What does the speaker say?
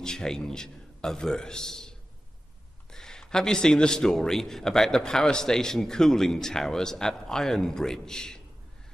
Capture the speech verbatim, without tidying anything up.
Change averse. Have you seen the story about the power station cooling towers at Ironbridge?